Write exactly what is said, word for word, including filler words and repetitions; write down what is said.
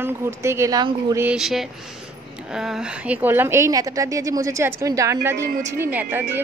ঘুরতে গেলাম, ঘুরে এসে এ করলাম। এই নেতাটা দিয়ে যে মুছেছি আজকে, আমি ডান্ডা দিয়ে মুছিনি, নেতা দিয়ে।